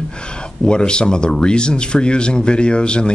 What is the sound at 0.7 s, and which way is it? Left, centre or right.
Speech, centre.